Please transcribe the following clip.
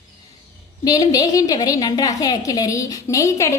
மேலும் வேகின்ற வரை நன்றாக கிளறி நெய் தடவி.